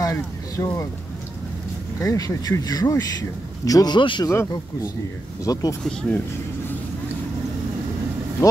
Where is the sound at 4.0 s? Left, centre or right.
Left.